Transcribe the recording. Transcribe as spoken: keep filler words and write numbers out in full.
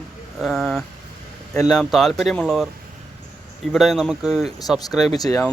എല്ലാം താല്പര്യമുള്ളവർ ഇവിടെ നമുക്ക് സബ്സ്ക്രൈബ് ചെയ്യാവുന്നതാണ്.